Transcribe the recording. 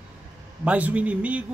Mas o inimigo